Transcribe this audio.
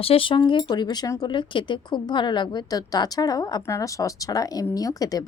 সসের সঙ্গে পরিবেশন করলে খেতে খুব ভালো লাগবে। তো তাছাড়াও আপনারা সস ছাড়া এমনিও খেতে পারেন।